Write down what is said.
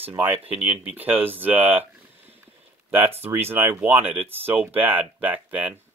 in my opinion, because that's the reason I wanted it so bad back then.